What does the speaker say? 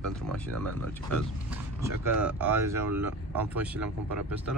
Pentru mașina mea în orice caz. Așa că azi am fost și le-am cumpărat pe astea.